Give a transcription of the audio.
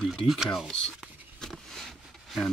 The decals. And